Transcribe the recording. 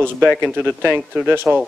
Goes back into the tank through this hole.